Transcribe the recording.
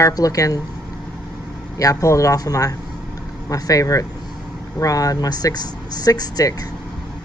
Sharp looking. Yeah, I pulled it off of my favorite rod, my six stick.